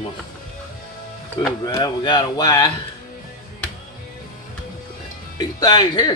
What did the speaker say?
Screwdriver, we got a Y. These things here.